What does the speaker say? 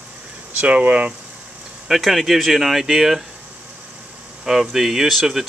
So that kind of gives you an idea of the use of the